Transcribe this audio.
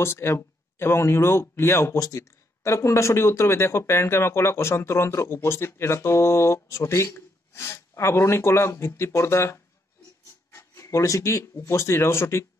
কোষ এবং নিউরোগ্লিয়া উপস্থিত। তাহলে কোনটা সঠিক উত্তর হবে? দেখো প্যারেনকাইমা কলা কোষান্তরন্ধ্র উপস্থিত, এটা তো সঠিক। আবরণী কলা ভিত্তি পর্দা বলেছে কি উপস্থিত, এটাও সঠিক।